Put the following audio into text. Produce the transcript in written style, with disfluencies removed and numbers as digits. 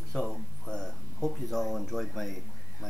So, hope you all enjoyed my